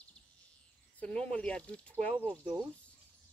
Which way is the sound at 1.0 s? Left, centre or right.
Left.